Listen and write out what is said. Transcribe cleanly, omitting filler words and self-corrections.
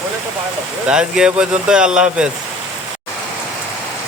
আজকে এ পর্যন্ত, আল্লাহ হাফেজ।